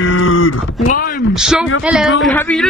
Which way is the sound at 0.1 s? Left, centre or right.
Left.